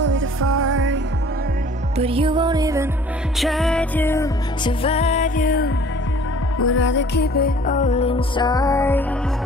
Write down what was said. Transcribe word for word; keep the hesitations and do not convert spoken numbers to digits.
The fire, but you won't even try to survive. You would rather keep it all inside.